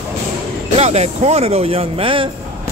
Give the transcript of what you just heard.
Get out that corner, though, young man.